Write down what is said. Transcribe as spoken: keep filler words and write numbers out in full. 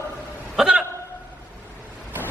받아라!